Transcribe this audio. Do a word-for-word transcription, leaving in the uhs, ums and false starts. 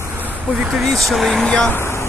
Увіковічили ім'я.